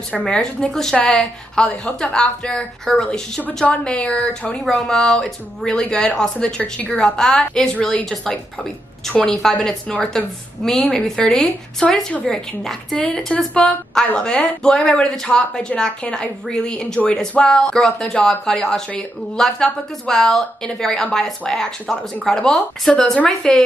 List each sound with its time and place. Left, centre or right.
0.2 s speech: centre
9.3 s speech: centre